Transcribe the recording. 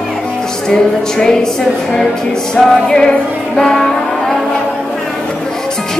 There's still a trace of her kiss on your mouth. So